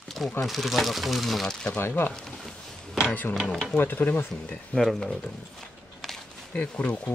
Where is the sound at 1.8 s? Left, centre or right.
Left.